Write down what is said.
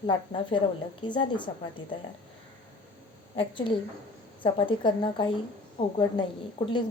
लाटणं फिरवलं की झाली चपाती तयार. ॲक्च्युली चपाती करणं काही अवघड नाही आहे. कुठलीच.